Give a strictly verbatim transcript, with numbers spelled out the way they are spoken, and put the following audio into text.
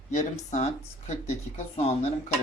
Yarım saat kırk dakika soğanlarım.